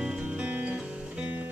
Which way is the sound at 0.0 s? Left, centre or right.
Right.